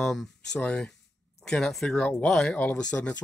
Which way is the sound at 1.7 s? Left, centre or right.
Centre.